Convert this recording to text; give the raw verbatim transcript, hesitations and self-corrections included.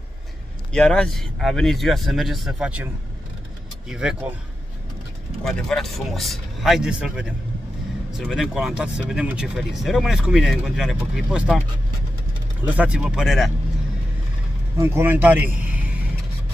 Iar azi a venit ziua să mergem să facem Iveco cu adevărat frumos. Haideți să-l vedem. Să-l vedem colantat, să vedem în ce fel este. Rămâneți cu mine în continuare pe clipul ăsta. Lăsați-vă părerea în comentarii.